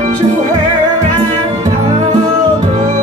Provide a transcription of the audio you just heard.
To her and I'll go.